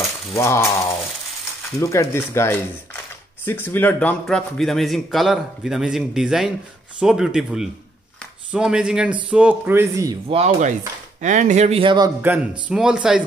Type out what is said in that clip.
Wow, look at this guys, 6-wheeler dump truck with amazing color, with amazing design, so beautiful, so amazing and so crazy. Wow guys. And here we have a gun, small size.